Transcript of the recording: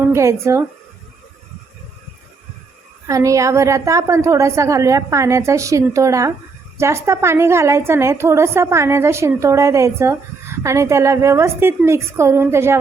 घ्यायचं. आणि यावर आता आपण थोडासा घालूया पाण्याचा शिंतोडा. जास्त पाणी घालायचं नाही, थोडंसं पाण्याचा शिंतोडा द्यायचं आणि त्याला व्यवस्थित मिक्स करून त्याच्या.